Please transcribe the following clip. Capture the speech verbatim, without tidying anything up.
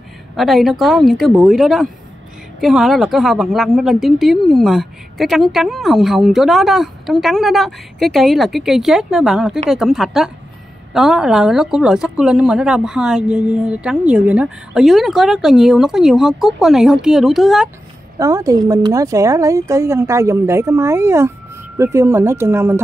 Ở đây nó có những cái bụi đó đó. Cái hoa đó là cái hoa bằng lăng, nó lên tím tím, nhưng mà cái trắng trắng hồng hồng chỗ đó đó, trắng trắng đó đó, cái cây là cái cây chết đó bạn, là cái cây cẩm thạch đó. Đó là nó cũng loại succulent nhưng mà nó ra hoa trắng nhiều vậy đó. Ở dưới nó có rất là nhiều, nó có nhiều hoa cúc, hoa này hoa kia đủ thứ hết. Đó thì mình nó sẽ lấy cái găng tay dùm để cái máy quay phim mình nó chừng nào mình.